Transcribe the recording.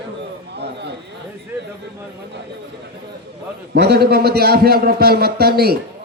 మొదటి బహుమతి 50,000 రూపాయల మొత్తాన్ని.